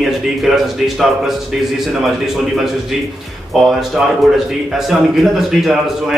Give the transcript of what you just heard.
HD, Colors HD, Star Plus HD, Zee Cinema HD, Sony Max HD और star gold HD, ऐसे अनगिनत HD channels जो हैं।